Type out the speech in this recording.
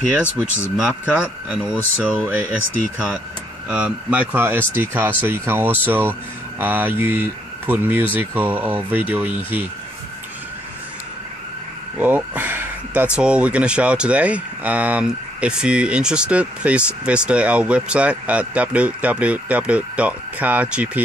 GPS, which is a map card, and also a SD card, micro SD card, so you can also you put music or video in here. Well, that's all we're gonna show today. If you're interested, please visit our website at www.cargps.